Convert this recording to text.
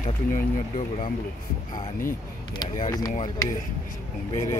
Tatunyonnyodde obulambulukufu ani eyali alimuwadde mu mbeera.